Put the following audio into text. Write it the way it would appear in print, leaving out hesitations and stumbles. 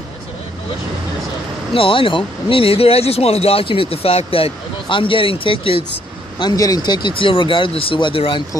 I said I have no issue with your side. No, I know. Me neither. I just want to document the fact that I'm getting tickets. I'm getting tickets here regardless of whether I'm